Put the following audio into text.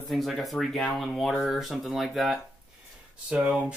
Things like a 3-gallon water or something like that. So I'm